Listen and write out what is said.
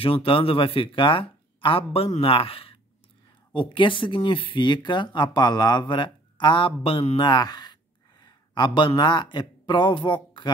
Juntando vai ficar abanar. O que significa a palavra abanar? Abanar é provocar.